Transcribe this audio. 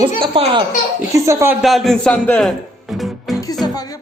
Mustafa, iki sefer deldin sen de. İki sefer yap.